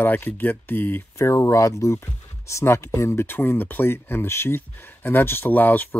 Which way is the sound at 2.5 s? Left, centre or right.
Left.